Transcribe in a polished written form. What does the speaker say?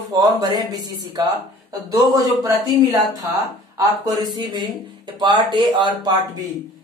Form भरे BCC का, तो दो को जो प्रति मिला था आपको receiving part A और पार्ट बी।